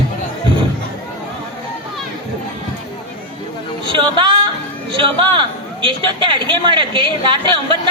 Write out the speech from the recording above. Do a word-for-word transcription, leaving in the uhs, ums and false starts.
ಶೋಭಾ, ಶೋಭಾ, ಎಷ್ಟೊತ್ತೆ ಅಡ್ಗೆ ಮಾಡಕ್ಕೆ? ರಾತ್ರಿ ಒಂಬತ್ತು.